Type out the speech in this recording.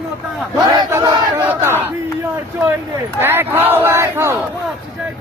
গড়ে তোলো একতা। এক হও, এক হও।